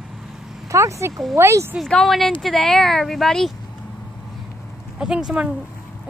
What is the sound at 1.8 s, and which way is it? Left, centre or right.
Speech, centre.